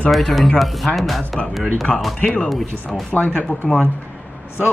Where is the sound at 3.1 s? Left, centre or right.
Centre.